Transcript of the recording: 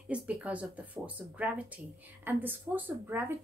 is because of the force of gravity. And this force of gravity